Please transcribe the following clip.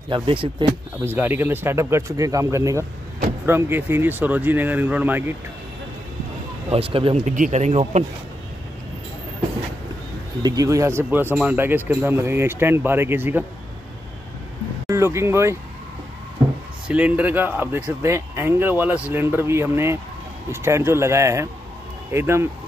ये आप देख सकते हैं। अब इस गाड़ी के अंदर स्टार्टअप कर चुके हैं काम करने का, from KCNG Sarojini Nagar ring road market. और इसका भी हम डिग्गी करेंगे ओपन। डिग्गी को यहाँ से पूरा सामान हटा के इसके अंदर हम लगाएंगे स्टैंड 12 kg का। Looking boy cylinder का आप देख सकते हैं, एंगल वाला सिलेंडर भी हमने स्टैंड जो लगाया है एकदम।